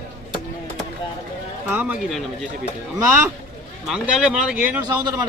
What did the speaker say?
ආ මගිලා නම ජේසීබීට. අම්මා මංගල්‍ය මොනවද ගේන්න ඕන සවුන්දට මට.